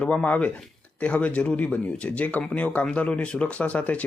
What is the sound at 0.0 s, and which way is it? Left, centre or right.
Speech, left.